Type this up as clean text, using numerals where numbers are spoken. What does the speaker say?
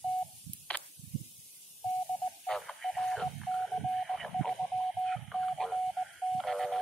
15 50 с чем, по-моему, что-то такое.